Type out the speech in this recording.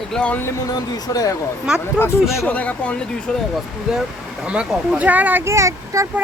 এগুলো অনলি মনে হয় 200 টাকা গজ। মাত্র 200। টাকা অনলি 200 টাকা গজ। পূজার ধামাকা অফার। পূজার আগে একটার পর।